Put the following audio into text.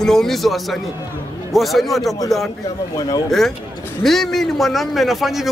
Unaumiza wasanii. Wasanii watakula wapi? Eh? Mimi ni mwanamume nafanya hivi.